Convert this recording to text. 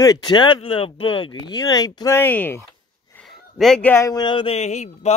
You're a tough little booger. You ain't playing. That guy went over there and he bought.